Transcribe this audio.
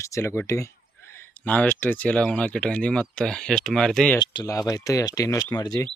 ಎಷ್ಟು ಚೀಲ ಕೊಟ್ಟಿವಿ, ನಾವೆಷ್ಟು ಚೀಲ ಉಣಕ್ಕೆ ಇಟ್ಕೊಂಡಿವಿ, ಮತ್ತು ಎಷ್ಟು ಮಾರಿದ್ವಿ, ಎಷ್ಟು ಲಾಭ ಆಯಿತು, ಎಷ್ಟು ಇನ್ವೆಸ್ಟ್ ಮಾಡಿದ್ವಿ.